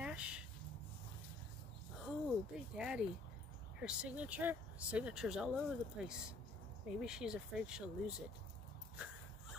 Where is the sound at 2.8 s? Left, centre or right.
Centre.